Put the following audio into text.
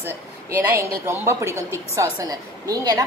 ஏன்னா எங்களுக்கு ரொம்ப பிடிக்கும் திக் சாஸ்ன்னு. நீங்கள் என்ன